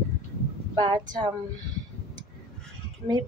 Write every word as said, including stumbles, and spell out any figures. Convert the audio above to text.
But um, maybe.